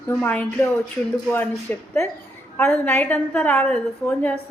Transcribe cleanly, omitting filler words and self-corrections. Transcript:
నువ్వు మా ఇంట్లో వచ్చి ఉండిపో అని చెప్తే ఆ రోజు నైట్ అంతా రాలేదు. ఫోన్ చేస్తే.